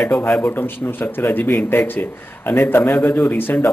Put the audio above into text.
ટોપ high બોટમ્સનું structure હજી બી intact છે. અને તમે અગર જો રિસન્ટ